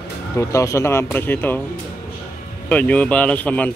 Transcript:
2,000 lang ang price nito. Ito, New Balance naman.